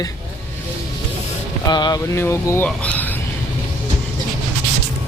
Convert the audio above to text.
ಬನ್ನಿ ಹೋಗುವ.